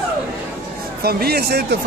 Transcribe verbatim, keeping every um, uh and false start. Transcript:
Van wie is dit of